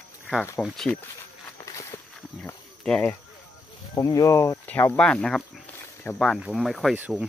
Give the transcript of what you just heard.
ค่าครองชีพ นะครับ แต่ ผมอยู่แถวบ้านนะครับ แถวบ้านผมไม่ค่อยสูง